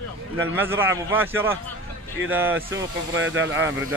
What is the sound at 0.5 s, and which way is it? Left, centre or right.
A man's voice, centre.